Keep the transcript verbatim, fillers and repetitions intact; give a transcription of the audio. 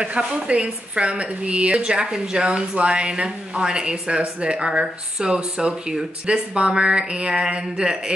A couple things from the Jack and Jones line mm. on ASOS that are so, so cute. This bomber and